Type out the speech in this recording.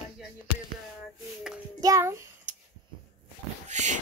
Я не предатель. Да.